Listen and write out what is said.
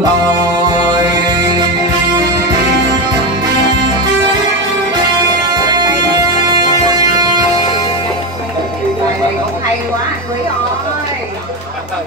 Thôi. Bài này cũng hay quá anh Quý ơi.